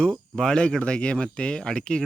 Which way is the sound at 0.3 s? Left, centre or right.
Centre.